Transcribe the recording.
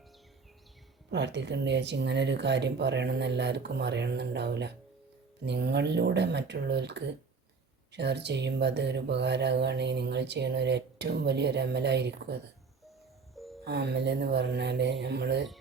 പ്രാർത്ഥിക്കുന്നുണ്ട് വിചാരിച്ച് ഇങ്ങനൊരു കാര്യം പറയണമെന്ന് എല്ലാവർക്കും അറിയണമെന്നുണ്ടാവില്ല. നിങ്ങളിലൂടെ മറ്റുള്ളവർക്ക് ഷെയർ ചെയ്യുമ്പോൾ അത് ഒരു ഉപകാരമാകുകയാണെങ്കിൽ നിങ്ങൾ ചെയ്യുന്ന ഒരു ഏറ്റവും വലിയൊരു അമലായിരിക്കും അത്. ആ അമലെന്ന് പറഞ്ഞാൽ നമ്മൾ.